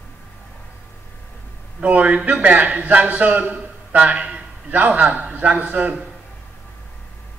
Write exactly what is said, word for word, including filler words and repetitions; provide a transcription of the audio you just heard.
Đồi Đức Mẹ Giang Sơn tại giáo hạt Giang Sơn.